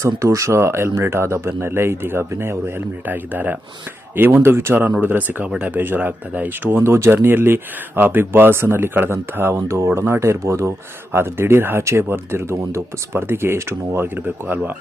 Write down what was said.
Santosh eliminate ಆದ ಬೆನ್ನಲ್ಲೇ ಇದೀಗ ವಿನಯ್ ಅವರು ಎಲಿಮಿನೇಟ್ ಆಗಿದ್ದಾರೆ. ಈ ಒಂದು ವಿಚಾರ ನೋಡಿದ್ರೆ ಸಿಕ್ಕಾಪಟ್ಟೆ ಬೇಜಾರಾಗ್ತದೆ. ಇಷ್ಟು ಒಂದು ಜರ್ನಿಯಲ್ಲಿ ಬಿಗ್ ಬಾಸ್ನಲ್ಲಿ ಕಳೆದಂತಹ ಒಂದು ಒಡನಾಟ ಇರ್ಬೋದು, ಆದರೆ ದಿಢೀರ್ ಆಚೆ ಬರ್ದಿರೋದು ಒಂದು ಸ್ಪರ್ಧೆಗೆ ಎಷ್ಟು ನೋವಾಗಿರಬೇಕು ಅಲ್ವಾ?